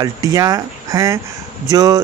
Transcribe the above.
बाल्टियाँ हैं जो।